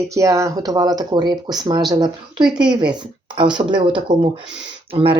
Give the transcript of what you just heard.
Як я готувала таку рибку, смажила, приготуйте і ви, а особливо в такому.